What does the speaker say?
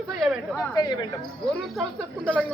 செய்ய வேண்டும். செய்ய வேண்டும். ஒரு கவச குண்டலங்கள்.